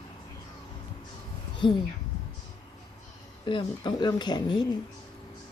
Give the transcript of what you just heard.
เอื้อมต้องเอื้อมแขนนิด